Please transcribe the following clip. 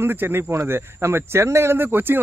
இருந்து சென்னை போனது. நம்ம சென்னையிலேருந்து கொச்சின்.